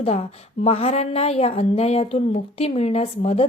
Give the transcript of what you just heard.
महारांना या अन्यायातून मुक्ती मिळण्यास मदत.